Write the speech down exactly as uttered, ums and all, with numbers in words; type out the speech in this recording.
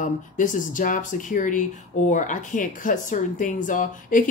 Um, this is job security, or I can't cut certain things off. It can